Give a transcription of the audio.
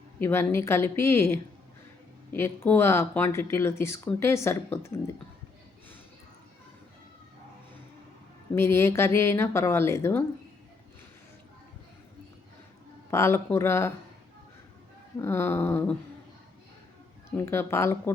ఇవన్నీ కలిపి ఎక్కువ క్వాంటిటీలో తీసుకుంటే సరిపోతుంది. మీరు ఏ కర్రీ అయినా పర్వాలేదు. పాలకూర, ఇంకా పాలకూర.